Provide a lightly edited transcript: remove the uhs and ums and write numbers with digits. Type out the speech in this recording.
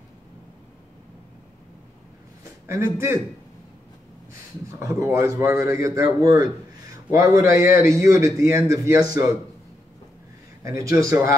And it did. Otherwise, why would I get that word? Why would I add a yud at the end of Yesod? And it just so